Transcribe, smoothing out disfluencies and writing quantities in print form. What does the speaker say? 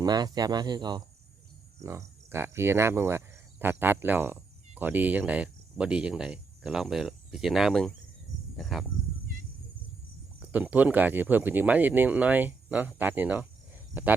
มาแซมมาคือเก่า เนาะก็พิจารณาเบิ่งว่าถ้าตัดแล้วข้อดีจั่งใดบ่ดีจั่งใดก็ลองไปพิจารณาเบิ่ง นะครับ ต้นทุนก็สิเพิ่มขึ้นอีกมานิดหน่อยเนาะตัดนี่เนาะ ตัด